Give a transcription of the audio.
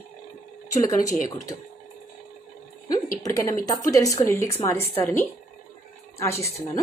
చులకన చేయకూడదు. ఇప్పటికైనా మీ తప్పు తెలుసుకుని లిరిక్స్ మారుస్తారని ఆశిస్తున్నాను.